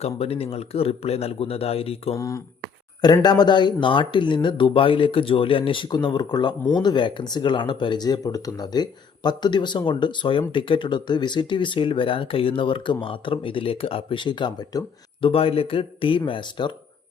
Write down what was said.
Company നിങ്ങൾക്ക് reply നൽകുന്നതായിരിക്കും. രണ്ടാമതായി നാട്ടിൽ നിന്ന് ദുബായിലേക്ക് ജോലി അന്വേഷിക്കുന്നവർക്കുള്ള മൂന്ന് വേക്കൻസികളാണ് പരിചയപ്പെടുത്തുന്നത്. 10 ദിവസം കൊണ്ട് സ്വയം ടിക്കറ്റ് എടുത്ത് വിസിറ്റ് വിസയിൽ വരാൻ കഴിയുന്നവർക്ക് മാത്രം ഇതിലേക്ക് അപേക്ഷിക്കാൻ പറ്റും. ദുബായിലേക്ക് ടീ മാസ്റ്റർ.